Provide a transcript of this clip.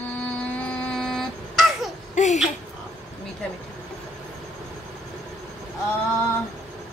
ମିଠା ମିଠା।